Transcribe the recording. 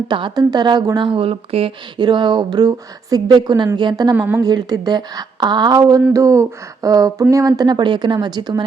ತಾತನ ಥರ ಗುಣ ಹೋಲಿಕೆ ಇರೋ ಒಬ್ಬರು ಸಿಗಬೇಕು ನನಗೆ ಅಂತ ನಮ್ಮ ಅಮ್ಮಂಗೆ ಹೇಳ್ತಿದ್ದೆ. ಆ ಒಂದು ಪುಣ್ಯವಂತನ ಪಡೆಯೋಕ್ಕೆ ನಮ್ಮ ಅಜ್ಜಿ ತುಂಬಾ.